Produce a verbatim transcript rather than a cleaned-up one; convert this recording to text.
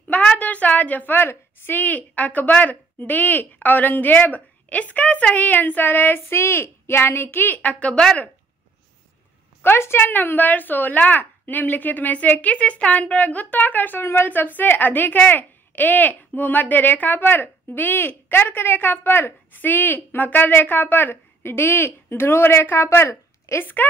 Bahadur Shah Zafar, C Akbar, D Aurangzeb. इसका सही answer है सी यानी कि अकबर। क्वेश्चन नंबर सोलह, निम्नलिखित में से किस स्थान पर गुरुत्वाकर्षण बल सबसे अधिक है? ए भूमध्य रेखा पर, बी कर्क रेखा पर, सी मकर रेखा पर, डी ध्रुव रेखा पर। इसका